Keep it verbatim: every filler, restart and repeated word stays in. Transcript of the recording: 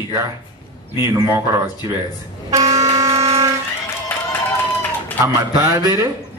Iga ninu mokorosia chibesa amatabere.